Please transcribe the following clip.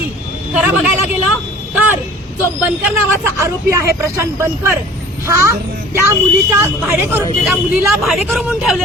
खरं बघायला गेलं तर जो बनकर नावाचा आरोपी आहे, प्रशांत बनकर, हा त्या मुलीचा भाडेकरू, त्या मुलीला भाडेकरू म्हणून ठेवले.